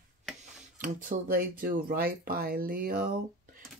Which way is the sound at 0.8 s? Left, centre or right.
Right.